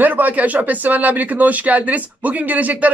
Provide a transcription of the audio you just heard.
Merhaba arkadaşlar, PES Sevenler Birliği'ne hoş geldiniz. Bugün gelecekler